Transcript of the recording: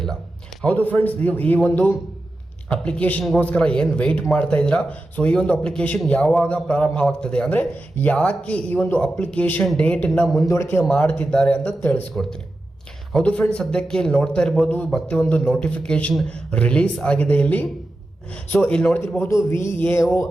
ಇಲ್ಲ. ಹೌದು ಫ್ರೆಂಡ್ಸ್, ನೀವು ಈ ಒಂದು ಅಪ್ಲಿಕೇಶನ್ಗೋಸ್ಕರ ಏನು ವೆಯ್ಟ್ ಮಾಡ್ತಾ ಇದ್ದೀರಾ? ಸೊ ಈ ಒಂದು ಅಪ್ಲಿಕೇಶನ್ ಯಾವಾಗ ಪ್ರಾರಂಭವಾಗ್ತದೆ, ಅಂದರೆ ಯಾಕೆ ಈ ಒಂದು ಅಪ್ಲಿಕೇಶನ್ ಡೇಟನ್ನು ಮುಂದೂಡಿಕೆ ಮಾಡ್ತಿದ್ದಾರೆ ಅಂತ ತಿಳಿಸ್ಕೊಡ್ತೀನಿ. ಹೌದು ಫ್ರೆಂಡ್ಸ್, ಸದ್ಯಕ್ಕೆ ಇಲ್ಲಿ ನೋಡ್ತಾ ಇರ್ಬೋದು, ಮತ್ತೆ ಒಂದು ನೋಟಿಫಿಕೇಶನ್ ರಿಲೀಸ್ ಆಗಿದೆ ಇಲ್ಲಿ. ಸೊ ಇಲ್ಲಿ ನೋಡ್ತಿರಬಹುದು, VAO.